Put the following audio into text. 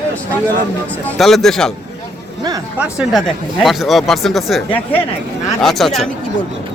সাইওয়ালের mix আছে। তাহলে দেশাল। না, পার্সেন্টটা দেখেন, হ্যাঁ। পার্সেন্ট আছে। দেখেন আগে, না দেখলে আমি কি বলবো?